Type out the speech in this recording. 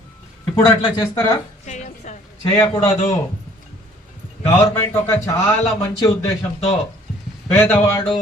ఇప్పుడు అట్లా చేస్తారా? చేయకూడదు. గవర్నమెంట్ ఒక చాలా మంచి ఉద్దేశంతో పేదవాడు.